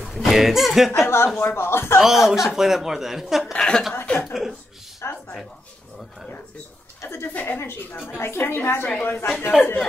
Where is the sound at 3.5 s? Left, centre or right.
Centre.